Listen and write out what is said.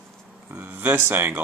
This angle.